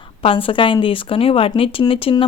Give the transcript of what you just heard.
పనసకాయని తీసుకొని వాటిని చిన్న చిన్న